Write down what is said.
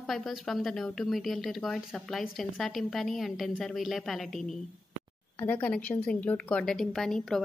Fibers from the nerve to medial pterygoid supplies tensor tympani and tensor veli palatini. Other connections include chorda tympani,